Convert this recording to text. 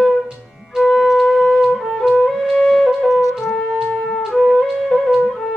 (no speech)